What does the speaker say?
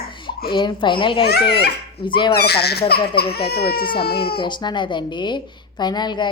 ఏం ఫైనల్గా అయితే విజయవాడ కనకదుర్గ దగ్గరికి అయితే వచ్చేసాము. ఇది కృష్ణానది అండి. ఫైనల్గా.